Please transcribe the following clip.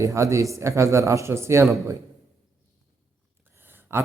হাদিস 1896।